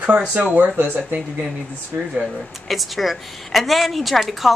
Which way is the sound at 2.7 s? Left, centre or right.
Centre.